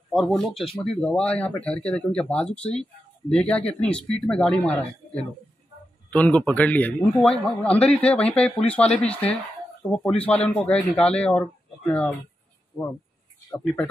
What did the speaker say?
और वो लोग चश्मदीद गवाह है, यहाँ पे ठहर के देखे, उनके बाजू से ही लेके आके इतनी स्पीड में गाड़ी मारा है ये लोग। तो उनको पकड़ लिया अभी? उनको वहीं अंदर ही थे, वहीं पे पुलिस वाले भी थे, तो वो पुलिस वाले उनको गए निकाले और अपनी पेट्रोल।